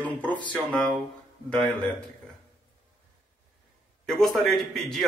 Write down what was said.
Um profissional da elétrica. Eu gostaria de pedir